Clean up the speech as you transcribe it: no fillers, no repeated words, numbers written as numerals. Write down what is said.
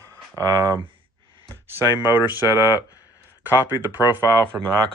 Same motor setup. Copied the profile from the